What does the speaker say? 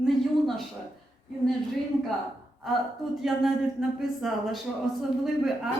Не юноша і не жінка, а тут я навіть написала, що особливий.